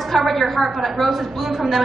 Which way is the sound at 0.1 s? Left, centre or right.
Centre.